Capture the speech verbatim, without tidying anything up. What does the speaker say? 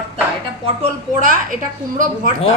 এটা পটল পোড়া, এটা কুমড়ো ভর্তা।